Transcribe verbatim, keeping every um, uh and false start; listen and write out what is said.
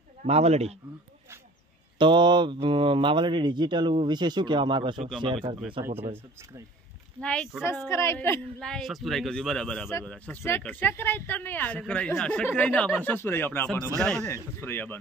માવલડી. તો માવલડી ડિજિટલ વિશે શું કહેવા માંગો છો? શેર કરજો, સપોર્ટ કરજો. Like, subscribe, like subscribe કરજો. બરાબર બરાબર બરાબર. સબસ્ક્રાઇબ કરજો. સબસ્ક્રાઇબ તો નહીં આવડે. સબસ્ક્રાઇબ ના, સબસ્ક્રાઇબ ના આપવાનું, સબસ્ક્રાઇબ આપણે આપવાનું, બરાબર છે? સબસ્ક્રાઇબ આપવાનું.